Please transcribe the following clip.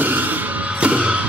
(no speech)